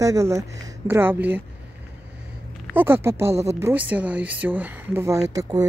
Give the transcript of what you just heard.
Ставила грабли. Ну, как попало, вот бросила, и все. Бывает такое.